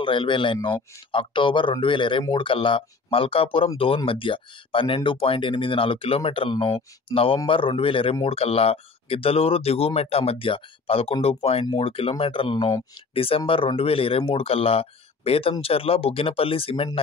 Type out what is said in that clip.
Railway లైన్ను October 2023 కల్లా మల్కాపురం దోన్ మధ్య 12.84 కిలోమీటర్లను, నవంబర్ 2023 కల్లా గిద్దలూరు దిగువమెట్ట మధ్య 11.3 కిలోమీటర్లను, డిసెంబర్ 2023 కల్లా బేతంచెర్ల బొగ్గినపల్లి సిమెంట్.